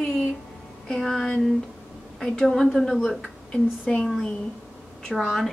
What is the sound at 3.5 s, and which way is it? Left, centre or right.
Speech, centre.